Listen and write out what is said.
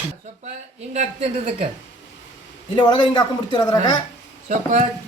ಸ್ವಲ್ಪ ಹಿಂಗೆ ಹಾಕ್ತೇನೆ ಇದಕ್ಕೆ. ಇಲ್ಲಿ ಒಳಗೆ ಹಿಂಗೆ ಹಾಕೊಂಡ್ಬಿಡ್ತೀರ ಅದ್ರಾಗ. ಸ್ವಲ್ಪ.